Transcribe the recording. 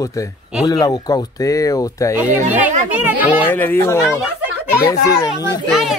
Usted. Julio la buscó a usted o usted a él. O él le dijo, ve si veniste.